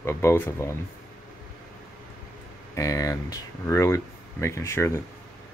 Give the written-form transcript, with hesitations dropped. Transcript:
of both of them and really making sure that